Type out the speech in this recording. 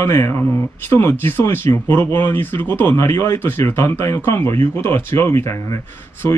ね、人の自尊心をボロボロにすることを生業としている団体の幹部は言うことが違うみたいなね、そう。